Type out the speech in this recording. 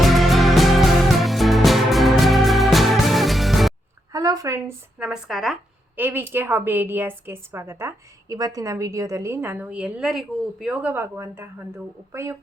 Hello friends, ನಮಸ್ಕಾರ. AVK hobby ಐಡಿಯಾಸ್ಗೆ ಸ್ವಾಗತ. ಇವತ್ತಿನ ವಿಡಿಯೋದಲ್ಲಿ ನಾನು ಎಲ್ಲರಿಗೂ ಉಪಯೋಗವಾಗುವಂತಹ ಒಂದು ಉಪಯುಕ್ತ.